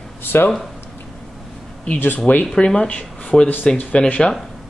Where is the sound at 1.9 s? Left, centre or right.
Left.